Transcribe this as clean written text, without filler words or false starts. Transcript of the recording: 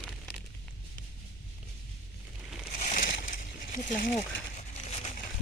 เห็ดละโงก